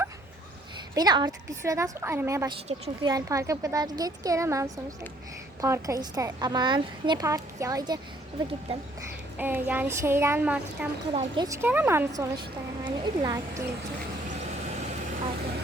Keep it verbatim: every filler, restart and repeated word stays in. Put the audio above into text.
Beni artık bir süreden sonra aramaya başlayacak. Çünkü yani parka bu kadar geç gelemem sonuçta. Parka işte, aman ne park ya, iyice eve gittim. Ee, yani şeyden marketten bu kadar geç gelemem sonuçta yani illa gelecek. Arkadaşlar.